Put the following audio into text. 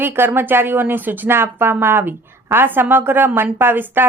કર્મચારીઓને સૂચના આપવામાં આવી. આ સમગ્ર મનપા વિસ્તાર.